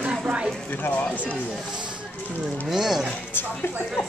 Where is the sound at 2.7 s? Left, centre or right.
Centre.